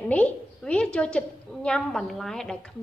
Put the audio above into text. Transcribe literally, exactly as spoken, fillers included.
នេះវាចូលចិត្តញ៉ាំបន្លែដែលគ្